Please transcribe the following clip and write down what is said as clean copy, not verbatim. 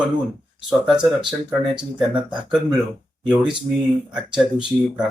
बनवून स्वतःचं रक्षण करण्याची त्यांना ताकद मिळो, एवढीच मी आजच्या दिवशी प्रार्थना.